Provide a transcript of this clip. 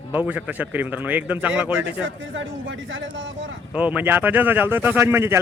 बघू शकता शेतकरी मित्रांनो, एकदम चांगला क्वालिटीचा. शेतकरीसाठी उभाटी चालेल दादा गोरा. हो, म्हणजे आता जसं चालतो तसंच म्हणजे.